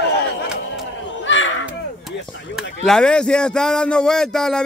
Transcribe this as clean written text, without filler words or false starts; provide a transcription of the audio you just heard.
La bestia está dando vueltas, la